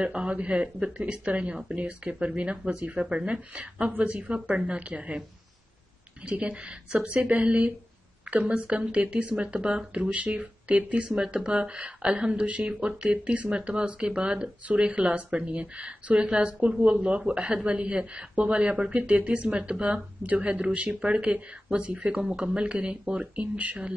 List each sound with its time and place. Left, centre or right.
0.0 s a man's voice: right
6.2 s a man's voice: right
10.0 s a man's voice: right